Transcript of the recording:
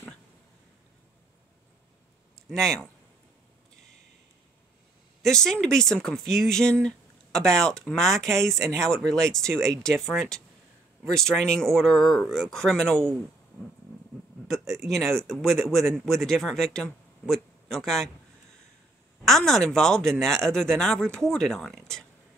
Now, there seemed to be some confusion about my case and how it relates to a different restraining order, criminal, you know, with a different victim. Okay. I'm not involved in that other than I reported on it.